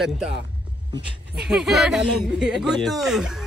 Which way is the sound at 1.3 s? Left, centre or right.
Centre.